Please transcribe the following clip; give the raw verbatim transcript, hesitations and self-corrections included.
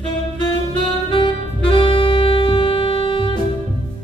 (no speech)